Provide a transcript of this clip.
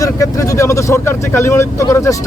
ক্ষেত্রে যদি আমাদের সরকার যে কালিমালিপ্ত করার চেষ্টা।